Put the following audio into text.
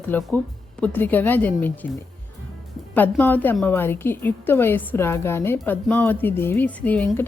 పుత్రికగా జన్మించింది. పద్మావతి అమ్మవారికి యుక్త వయస్సు రాగానే పద్మావతి దేవి శ్రీ వెంకట.